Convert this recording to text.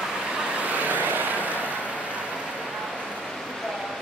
(no speech)